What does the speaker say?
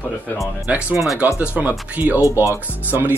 Put a fit on it. Next one, I got this from a P.O. box. Somebody